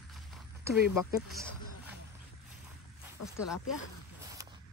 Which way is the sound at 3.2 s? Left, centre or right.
Left.